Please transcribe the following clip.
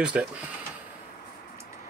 Used it.